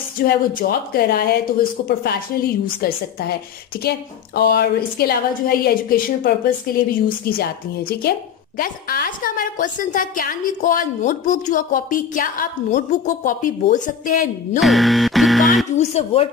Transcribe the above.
जो है वो जॉब कर रहा है तो वो इसको प्रोफेशनली यूज कर सकता है, ठीक है। और इसके अलावा जो है ये एजुकेशनल पर्पस के लिए भी यूज की जाती हैं, ठीक है। गाइस आज का हमारा क्वेश्चन था, can we call notebook to a copy? क्या आप नोटबुक को कॉपी बोल सकते हैं? No, you can't use the word.